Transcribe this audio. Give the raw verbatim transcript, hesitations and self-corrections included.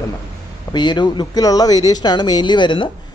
അപ്പോൾ ഈ ഒരു ലുക്കിലുള്ള വേരിയേഷനാണ് മെയിൻലി വരുന്നത്.